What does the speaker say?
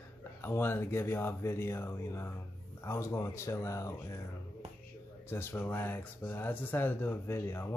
I wanted to give y'all a video, you know. I was going to chill out and just relax, but I just had to do a video. I